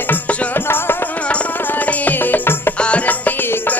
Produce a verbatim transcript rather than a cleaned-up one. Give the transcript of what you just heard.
सुनो हमारी आरती।